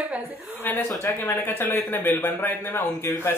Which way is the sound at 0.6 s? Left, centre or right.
Left.